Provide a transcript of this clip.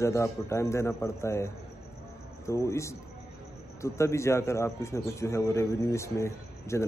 ज़्यादा आपको टाइम देना पड़ता है। तो तभी जाकर आप कुछ ना कुछ जो है वो रेवेन्यू इसमें जनरेट।